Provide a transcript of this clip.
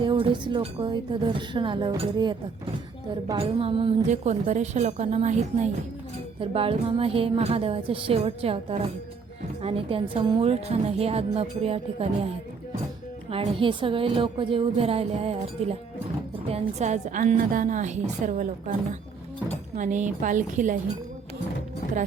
एवढेच लोक इथं दर्शनाला वगैरे येतात. तर बाळूमामा म्हणजे कोण बऱ्याचशा लोकांना माहीत नाही आहे. तर बाळूमामा हे महादेवाचे शेवटचे अवतार आहेत आणि त्यांचं मूळ ठाणं हे आदमापूर या ठिकाणी आहे. आणि हे सगळे लोक जे उभे राहिले आहे आरतीला, तर त्यांचं आज अन्नदान आहे सर्व लोकांना आणि पालखीलाही. तर.